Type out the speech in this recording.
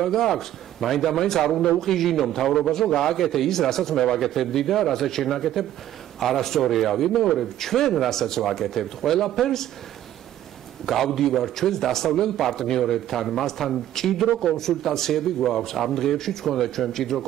გაქვს, მაინდამაინც არ უნდა უყიჟინო მთავრობას, რომ გააკეთე ის, რასაც მე ვაკეთებდი და რასაც შენ აკეთებ, არასწორია. ვიმეორებ, ჩვენ რასაც ვაკეთებთ, ყველაფერს გავდივართ ჩვენს დასავლელ პარტნიორებთან, მასთან მჭიდრო კონსულტაციები გვაქვს. ამ დღეებშიც გვქონდა ჩვენ მჭიდრო.